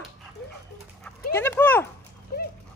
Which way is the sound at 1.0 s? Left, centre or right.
Centre.